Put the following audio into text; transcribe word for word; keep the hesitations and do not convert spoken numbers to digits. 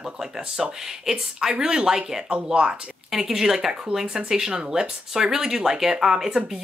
Look like this. So it's, I really like it a lot, and it gives you like that cooling sensation on the lips. So I really do like it. Um, it's a beautiful